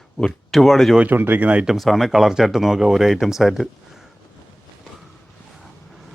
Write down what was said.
ഒരുപാട് ചോദിച്ചുകൊണ്ടിരിക്കുന്ന ഐറ്റംസാണ്. Colour chart നോക്കുക ഓരോ ഐറ്റംസായിട്ട്.